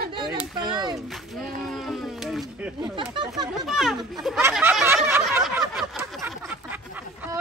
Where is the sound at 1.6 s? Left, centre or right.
Centre.